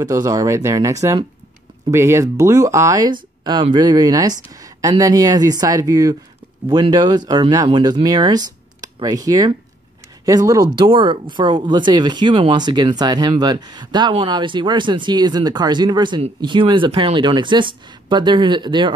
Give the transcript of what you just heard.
What those are right there next to him. But yeah, he has blue eyes, really, really nice. And then he has these side view windows, or not windows, mirrors right here. He has a little door for, let's say, if a human wants to get inside him, but that one obviously works since he is in the Cars universe and humans apparently don't exist, but there